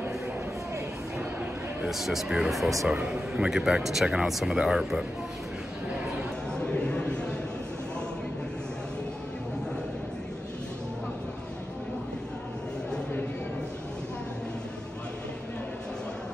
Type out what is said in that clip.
It's just beautiful. So I'm gonna get back to checking out some of the art, but.